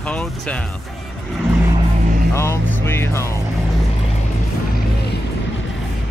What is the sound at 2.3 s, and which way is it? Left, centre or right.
Speech, centre.